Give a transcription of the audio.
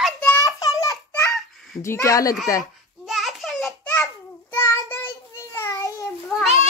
जी क्या लगता है?